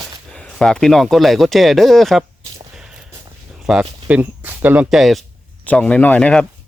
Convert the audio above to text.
ฝากพี่น้องกดไลค์กดแชร์เด้อครับ ฝากเป็นกำลังใจส่องน้อยๆนะครับ